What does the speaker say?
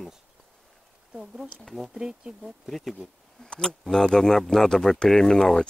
Кто, груша? Ну. Третий год. Третий год. Надо бы переименовать.